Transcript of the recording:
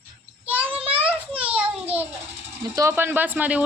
त्यानं मलाच नाही येऊन गेले. तो पण बसमध्ये.